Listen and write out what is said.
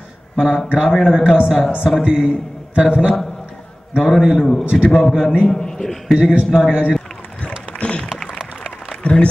మన గ్రామీణ వికాస సమితి తరఫున గౌరవనీయులు చిట్టిబాబు గారిని, విజయకృష్ణ గ్యాజీ.